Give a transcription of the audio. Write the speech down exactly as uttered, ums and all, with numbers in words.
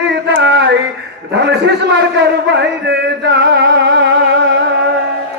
যায়, ধানের শীষ মার্কার বাইরে যায়।